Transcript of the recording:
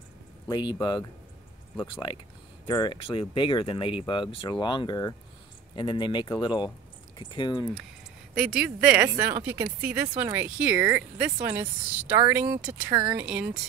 ladybug looks like. They're actually bigger than ladybugs, they're longer, and then they make a little cocoon. They do this. I don't know if you can see this one right here. This one is starting to turn into